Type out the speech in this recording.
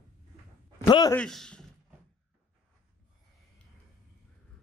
아이씨.